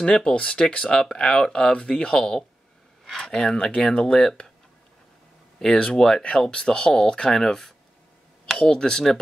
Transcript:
Nipple sticks up out of the hull, and again the lip is what helps the hull kind of hold this nipple.